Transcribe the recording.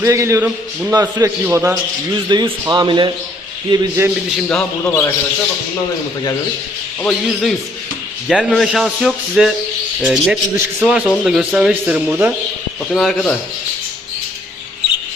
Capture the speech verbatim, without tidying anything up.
Buraya geliyorum. Bunlar sürekli yuvada, yüzde yüz hamile diyebileceğim bir dişim daha burada var arkadaşlar. Bakın bundan da yumurta gelmemiş. Ama yüzde yüz gelmeme şansı yok. Size e, net bir dışkısı varsa onu da göstermek isterim burada. Bakın arkada.